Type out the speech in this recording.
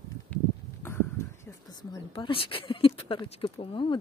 Сейчас посмотрим. Парочка и парочка, по-моему.